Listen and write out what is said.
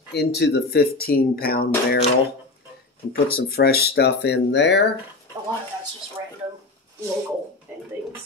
Into the 15-pound barrel and put some fresh stuff in there. A lot of that's just random local and things.